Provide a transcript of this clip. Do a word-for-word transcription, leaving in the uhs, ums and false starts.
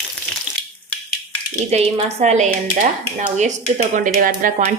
ಈಗ ಈ ಮಸಾಲೆಯಿಂದ ನಾವು ಎಷ್ಟು ತಗೊಂಡಿದ್ದೇವೆ ಅದರ ಕ್ವಾಂಟಿಟಿ.